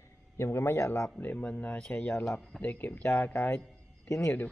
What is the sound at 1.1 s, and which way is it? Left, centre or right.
Speech, left.